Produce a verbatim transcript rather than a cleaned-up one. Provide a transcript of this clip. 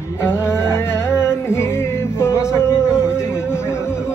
I am here for you.